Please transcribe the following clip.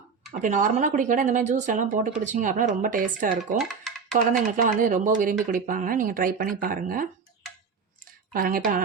அப்படி நார்மலாக குடிக்க விட இந்த மாதிரி ஜூஸ் எல்லாம் போட்டு குடிச்சிங்க அப்படின்னா ரொம்ப டேஸ்ட்டாக இருக்கும். குழந்தைங்களுக்குலாம் வந்து ரொம்ப விரும்பி குடிப்பாங்க. நீங்கள் ட்ரை பண்ணி பாருங்கள். பாருங்கள், இப்போ.